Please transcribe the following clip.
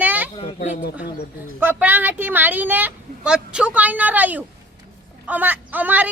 કપડાં હાથી મારીને કચ્છું કંઈ ન રહ્યું. અમારી.